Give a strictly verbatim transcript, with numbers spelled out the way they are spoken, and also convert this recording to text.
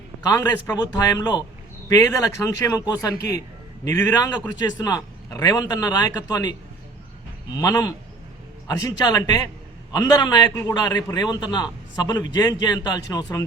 కాంగ్రెస్ ప్రభుత్వ హయాంలో పేదల సంక్షేమం కోసానికి నిర్విరామంగా కృషి చేస్తున్న రేవంత్ అన్న నాయకత్వాన్ని మనం హర్షించాలంటే అందరం నాయకులు కూడా రేపు రేవంత్ అన్న సభను విజయం చేయించాల్సిన అవసరం.